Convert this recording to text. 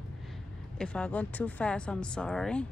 If I go too fast, I'm sorry.